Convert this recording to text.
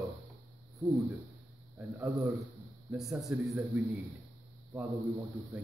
Food and other necessities that we need. Father, we want to thank